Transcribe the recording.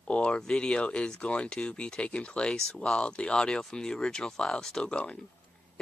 or video is going to be taking place while the audio from the original file is still going.